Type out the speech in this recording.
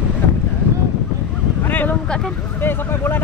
Tolong bukakan. Stay sampai bola.